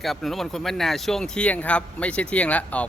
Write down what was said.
กับหนุ่มน้ำมนต์คนบ้านนาช่วงเที่ยงครับ ไม่ใช่เที่ยงแล้วออก